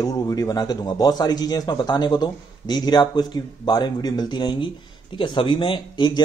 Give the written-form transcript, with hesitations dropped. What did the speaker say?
जरूर वो वीडियो बना के दूंगा। बहुत सारी चीज़ें इसमें बताने को, तो धीरे धीरे आपको इसके बारे में वीडियो मिलती रहेंगी, ठीक है। सभी में एक।